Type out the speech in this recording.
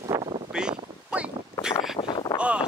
2 3។ អ